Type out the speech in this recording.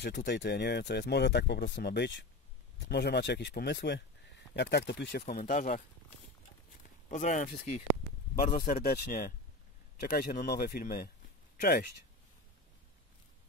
Że tutaj to ja nie wiem, co jest. Może tak po prostu ma być. Może macie jakieś pomysły. Jak tak, to piszcie w komentarzach. Pozdrawiam wszystkich bardzo serdecznie. Czekajcie na nowe filmy. Cześć!